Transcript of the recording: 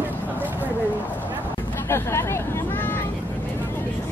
Grab it, come on.